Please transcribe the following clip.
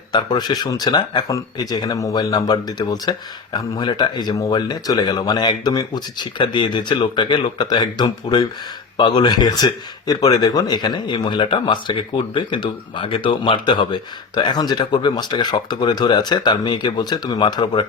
তারপরে সে শুনছে না। এখন এই যে এখানে মোবাইল নাম্বার দিতে বলছে, এখন মহিলাটা এই যে মোবাইল নিয়ে চলে গেল, মানে একদমই উচিত শিক্ষা দিয়ে দিয়েছে লোকটাকে। লোকটা তো একদম পুরোই পাগল হয়ে গেছে। এরপরে দেখুন এখানে এই মহিলাটা মাছটাকে কুটবে, কিন্তু আগে তো মারতে হবে। তো এখন যেটা করবে, মাছটাকে শক্ত করে ধরে আছে, তার মেয়েকে বলছে তুমি মাথার উপর।